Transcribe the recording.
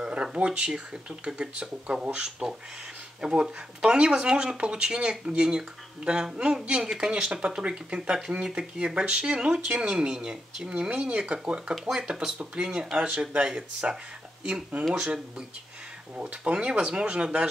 рабочих. Тут, как говорится, у кого что. Вот. Вполне возможно получение денег. Да. Ну, деньги, конечно, по тройке пентаклей не такие большие, но тем не менее, какое-то поступление ожидается. Им может быть. Вот. Вполне возможно, даже.